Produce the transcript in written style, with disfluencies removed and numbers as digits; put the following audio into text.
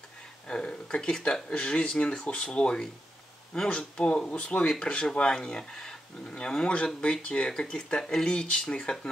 каких-то жизненных условий. Может, по условиям проживания, может быть, каких-то личных отношений.